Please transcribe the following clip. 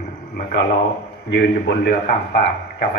เหมือนกับเรายืนอยู่บนเรือข้ามฟากเจ้าพ